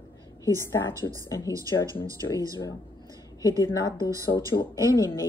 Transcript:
his statutes and his judgments to Israel. He did not do so to any nation.